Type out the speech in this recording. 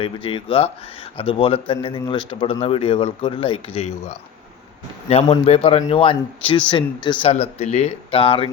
ചെയ്യുക. അതുപോലെ തന്നെ നിങ്ങൾ ഇഷ്ടപ്പെടുന്ന വീഡിയോകൾക്ക് ഒരു ലൈക്ക് ചെയ്യുക. ഞാൻ മുൻപേ പറഞ്ഞു, 5 സെൻറ്റ് സ്ഥലത്തിൽ ടാറിങ്.